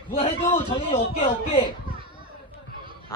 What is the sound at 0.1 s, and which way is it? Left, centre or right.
Speech, centre.